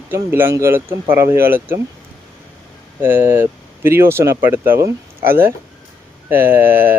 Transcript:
விலங்குகளுக்கும் பறவைகளுக்கும் பிரியோசனப்படுத்தவும் அதை.